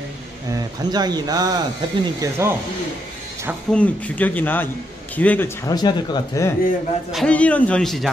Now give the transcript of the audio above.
관장이나 대표님께서 작품 규격이나 기획을 잘 하셔야 될 것 같아. 네, 맞아요. 팔리는 전시장.